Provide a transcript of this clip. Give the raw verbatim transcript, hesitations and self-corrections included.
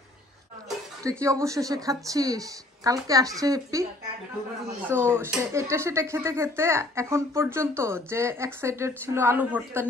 তুই কি অবশেষে খাচ্ছিস? কালকে আসছে হ্যাপি, তো সে এটা সেটা খেতে খেতে এখন পর্যন্ত যে এক্সাইটেড ছিল আলু ভর্তা।